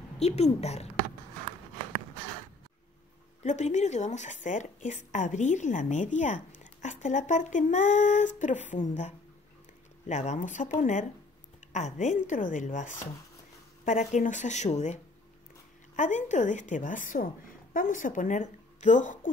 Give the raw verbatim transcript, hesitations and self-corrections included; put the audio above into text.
y pintar. Lo primero que vamos a hacer es abrir la media hasta la parte más profunda. La vamos a poner adentro del vaso para que nos ayude. Adentro de este vaso vamos a poner dos